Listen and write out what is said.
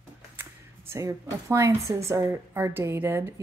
So your appliances are dated.